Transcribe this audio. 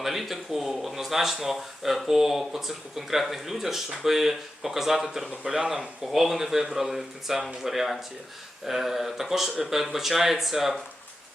Аналітику однозначно по цих конкретних людях, щоб показати тернополянам, кого вони вибрали в кінцевому варіанті. Також передбачається.